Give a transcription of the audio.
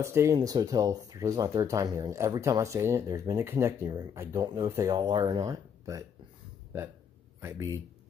I stayed in this hotel, this is my third time here, and every time I stayed in it, there's been a connecting room. I don't know if they all are or not, but that might be